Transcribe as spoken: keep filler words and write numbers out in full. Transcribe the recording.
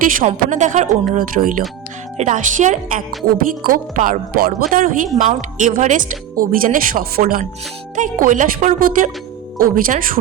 সম্পূর্ণ দেখার অনুরোধ রইল। রাশিয়ার এক অভিজ্ঞ পর্বতারোহী মাউন্ট এভারেস্ট অভিযানে সফল হন, তাই কৈলাস পর্বতের অভিযান শুরু।